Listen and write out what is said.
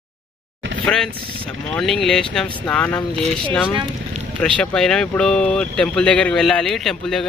Friends morning లేచినాం, స్నానం చేసినాం, fresh up అయినాం. ఇప్పుడు టెంపుల్ దగ్గరికి వెళ్ళాలి. టెంపుల్ దగ్గర.